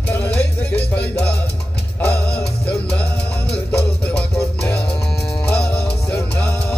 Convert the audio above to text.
Tan alegre que es bailar, hacia un lado el toro te va a cornear, hacia un lado.